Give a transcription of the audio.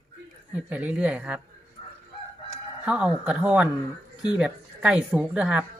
เฮ็ดไปเรื่อยๆครับ เฮาเอากระท้อนที่แบบใกล้สุกเด้อครับ